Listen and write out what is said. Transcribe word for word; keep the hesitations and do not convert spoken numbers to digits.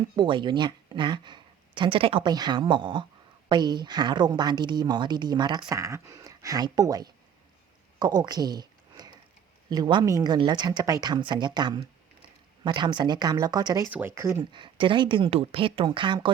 ป่วยอยู่เนี่ยนะ ฉันจะได้เอาไปหาหมอ ไปหาโรงพยาบาลดีๆ หมอดีๆ มารักษา หายป่วย ก็โอเค หรือว่ามีเงินแล้วฉันจะไปทำศัลยกรรม มาทำศัลยกรรมแล้วก็จะได้สวยขึ้น จะได้ดึงดูดเพศตรงข้ามก็